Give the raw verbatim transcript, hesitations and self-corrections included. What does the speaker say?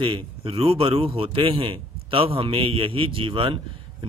से रूबरू होते हैं तब हमें यही जीवन।